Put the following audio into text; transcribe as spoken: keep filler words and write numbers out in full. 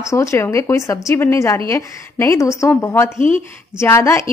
सोच रहे होंगे कोई सब्जी बनने जा रही है, नहीं दोस्तों, बहुत ही ज़्यादा।